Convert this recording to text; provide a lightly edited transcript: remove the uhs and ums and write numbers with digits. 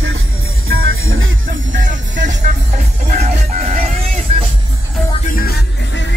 Need some.